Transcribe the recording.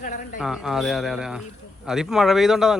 ആ, അതെ അതെ അതെ. ആ, അതിപ്പോൾ മഴ പെയ്തോണ്ടാ.